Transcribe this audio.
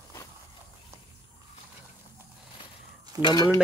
നമ്മൾ.